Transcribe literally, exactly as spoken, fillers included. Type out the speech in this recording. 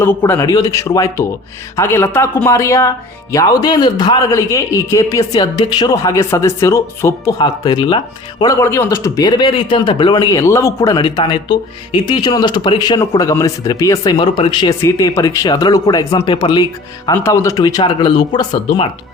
ಕೂಡ ನಡೆಯೋದಕ್ಕೆ ಶುರುವಾಯಿತು. ಹಾಗೆ ಲತಾ ಕುಮಾರಿಯ ಯಾವುದೇ ನಿರ್ಧಾರಗಳಿಗೆ ಈ K P S C ಅಧ್ಯಕ್ಷರು ಹಾಗೆ ಸದಸ್ಯರು ಸೊಪ್ಪು ಹಾಕ್ತಾ ಇರಲಿಲ್ಲ. ಒಳಗೊಳಗೆ ಒಂದಷ್ಟು ಬೇರೆ ಬೇರೆ ರೀತಿಯಂಥ ಬೆಳವಣಿಗೆ ಎಲ್ಲವೂ ಕೂಡ ನಡೀತಾನೆ ಇತ್ತು. ಇತ್ತೀಚಿನ ಒಂದಷ್ಟು ಪರೀಕ್ಷೆಯನ್ನು ಕೂಡ ಗಮನಿಸಿದ್ರೆ, P S I ಮರು ಪರೀಕ್ಷೆ, C T I ಪರೀಕ್ಷೆ, ಅದರಲ್ಲೂ ಕೂಡ exam paper leak ಅಂತ ಒಂದಷ್ಟು ವಿಚಾರಗಳಲ್ಲೂ ಕೂಡ ಸದ್ದು ಮಾಡ್ತು.